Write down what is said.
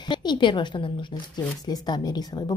И первое, что нам нужно сделать с листами рисовой бумаги,